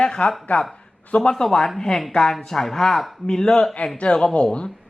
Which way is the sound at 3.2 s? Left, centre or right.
Left.